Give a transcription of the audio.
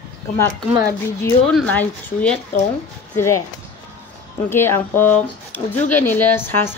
Kma kma video naichu ye tong tre. Hing khe ang pho juge ni le sa.